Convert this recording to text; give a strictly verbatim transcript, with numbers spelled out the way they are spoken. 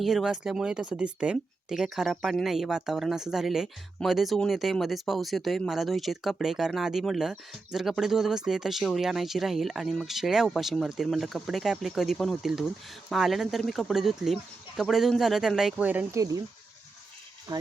हिरवं असल्यामुळे तसं दिसतंय. ते काही खराब पाणी नाही आहे, वातावरण असं झालेलं आहे. मध्येच ऊन येते, मध्येच पाऊस येतोय. मला धुवायचे आहेत कपडे, कारण आधी म्हटलं जर कपडे धुवत बसले तर शेवरी आणायची राहील आणि मग शेळ्या उपाशी मरतील. म्हटलं कपडे काय आपले कधी पण होतील धुवून. मग आल्यानंतर मी कपडे धुतली. कपडे धुवून झालं, त्यांना एक वैरण केली.